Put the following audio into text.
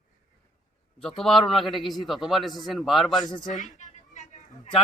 যতবার ওনাকে ডেকেছি ততবার এসেছেন, বারবার এসেছেন। যার